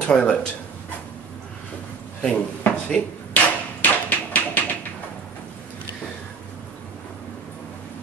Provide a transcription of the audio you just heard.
Toilet thing, see?